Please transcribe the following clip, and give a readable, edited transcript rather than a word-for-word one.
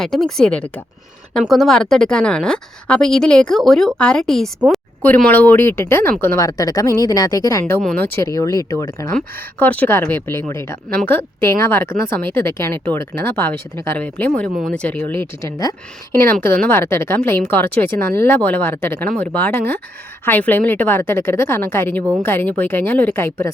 ആയിട്ട് മിക്സ് ചെയ്തെടുക്കാം. നമുക്കൊന്ന് വറുത്തെടുക്കാനാണ്. അപ്പോൾ ഇതിലേക്ക് ഒരു അര ടീസ്പൂൺ കുരുമുളക് പൊടി ഇട്ടിട്ട് നമുക്കൊന്ന് വറുത്തെടുക്കാം. ഇനി ഇതിനകത്തേക്ക് രണ്ടോ മൂന്നോ ചെറിയ ഉള്ളി ഇട്ട് കൊടുക്കണം. കുറച്ച് കറിവേപ്പിലയും കൂടി ഇടാം. നമുക്ക് തേങ്ങ വറുക്കുന്ന സമയത്ത് ഇതൊക്കെയാണ് ഇട്ട് കൊടുക്കുന്നത്. അപ്പോൾ ആവശ്യത്തിന് കറിവേപ്പിലയും ഒരു 3 ചെറിയ ഉള്ളി ഇട്ടിട്ടുണ്ട്. ഇനി നമുക്കിതൊന്ന് വറുത്തെടുക്കാം. ഫ്ലെയിം കുറച്ച് വെച്ച് നല്ലപോലെ വറുത്തെടുക്കണം. ഒരുപാടങ്ങ് ഹൈ ഫ്ലെയിമിലിട്ട് വറുത്തെടുക്കരുത്, കാരണം കരിഞ്ഞു പോകും. കരിഞ്ഞു പോയി കഴിഞ്ഞാൽ ഒരു കയ്പ്പ്.